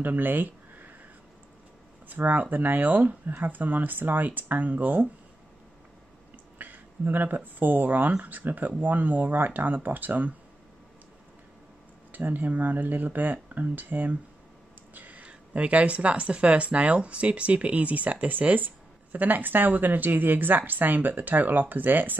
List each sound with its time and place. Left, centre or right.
0.0 s a sound: right
2.0 s a woman's voice: right
6.6 s a woman's voice: right
12.1 s a woman's voice: right
15.0 s a sound: right
15.2 s a woman's voice: right